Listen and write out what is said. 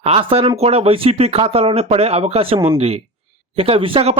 ఆ స్థానం కూడా వైసీపీ ఖాతాలోనే పడే అవకాశం ఉంది. ఇక విశాఖపట్నం.